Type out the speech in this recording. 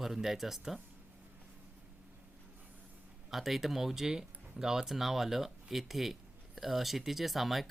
भरून द्यायचं असतं. आता इथं मौजे गावाचं नाव आलं. येथे शेतीचे सामायिक.